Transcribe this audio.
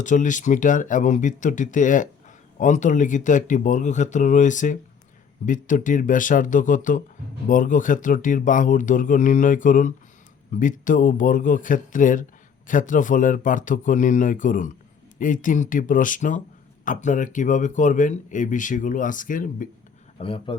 40 metre এবং বৃত্তটিতে অন্তর্লিখিত একটি বর্গক্ষেত্র রয়েছে। বৃত্তটির ব্যাসার্ধ কত? বর্গক্ষেত্রটির বাহুর দৈর্ঘ্য নির্ণয় করুন। বৃত্ত ও বর্গক্ষেত্রের ক্ষেত্রফলের পার্থক্য নির্ণয় করুন। এই তিনটি প্রশ্ন আপনারা কিভাবে করবেন, এই বিষয়গুলো আজকের আমি আপনাদের।